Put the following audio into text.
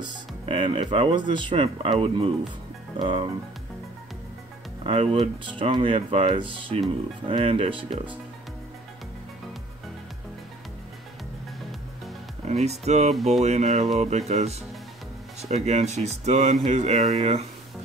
And if I was the shrimp, I would move. I would strongly advise she move. And there she goes. And he's still bullying her a little bit because, again, she's still in his area.